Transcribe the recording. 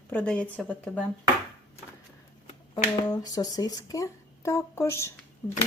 Продається в АТБ. Сосиски також.